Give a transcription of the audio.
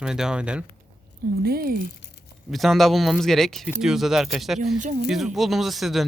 Devam edelim. O ne? Bir tane daha bulmamız gerek. Video uzadı arkadaşlar. Biz Yanacağım, o ne? bulduğumuzda size dönelim.